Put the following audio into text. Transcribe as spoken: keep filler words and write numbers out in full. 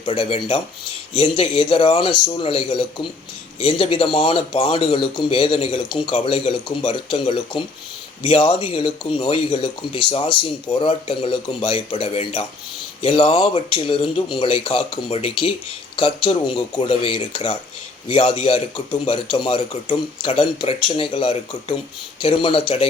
பயப்பட வேண்டாம். எந்த எதிரான சூழ்நிலைகளுக்கும், எந்த விதமான பாடுகளுக்கும், வேதனைகளுக்கும், கவலைகளுக்கும், வருத்தங்களுக்கும், வியாதிகளுக்கும், நோய்களுக்கும், பிசாசின் போராட்டங்களுக்கும் பயப்பட வேண்டாம். எல்லாவற்றிலிருந்தும் உங்களை காக்கும்படிக்கு கர்த்தர் உங்கள் கூடவே இருக்கிறார். வியாதியாக இருக்கட்டும், வருத்தமாக இருக்கட்டும், கடன் பிரச்சனைகளாக இருக்கட்டும், திருமண தடை.